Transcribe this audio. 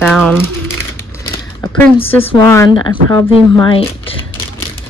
Found a princess wand. I probably might.